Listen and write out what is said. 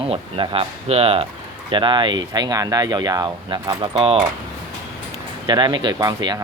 หมดนะครับ เพื่อจะได้ใช้งานได้ยาวๆนะครับ แล้วก็ จะได้ไม่เกิดความเสียหาย